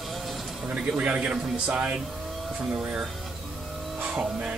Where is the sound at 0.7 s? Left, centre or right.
Right.